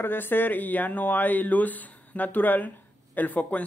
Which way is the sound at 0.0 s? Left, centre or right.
Left.